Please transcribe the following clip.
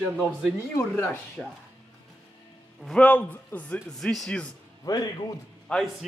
Of the new Russia. Well, this is very good. I see.